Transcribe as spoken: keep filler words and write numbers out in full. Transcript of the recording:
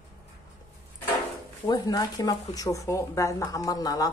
وهنا كما كنتو تشوفوا بعد ما عمرنا.